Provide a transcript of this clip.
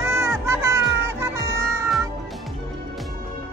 Bye bye, bye bye.